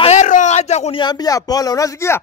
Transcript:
Ahero, acha kuniambia pole, unasikia?